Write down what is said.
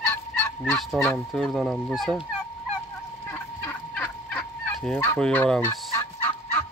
5 donam, 4 donam bo'lsa, keyin qo'yib yuboramiz.